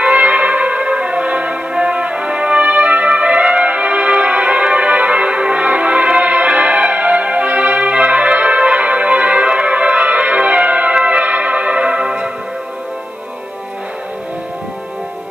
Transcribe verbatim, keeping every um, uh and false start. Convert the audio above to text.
(no speech)